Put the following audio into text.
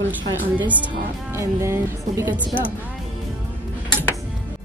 I'm gonna try on this top and then we'll be good to go.